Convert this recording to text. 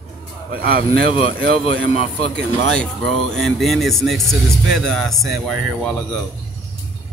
Like, I've never ever in my fucking life, bro. And then it's next to this feather I sat right here a while ago.